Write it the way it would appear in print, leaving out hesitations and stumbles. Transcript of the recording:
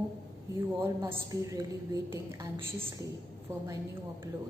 You all must be really waiting anxiously for my new upload.